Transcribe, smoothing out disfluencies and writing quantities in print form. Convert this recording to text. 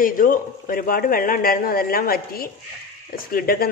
ചെയ്തു. ഒരുപാട് വെള്ളം ഉണ്ടായിരുന്നു, അതെല്ലാം വറ്റി. സ്ക്വിഡൊക്കെ.